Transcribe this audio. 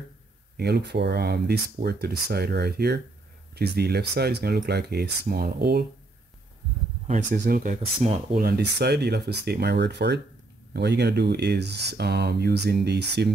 You're gonna look for this port to the side right here, which is the left side. It's gonna look like a small hole. Alright, so it's gonna look like a small hole on this side. You'll have to take my word for it. And what you're gonna do is using the SIM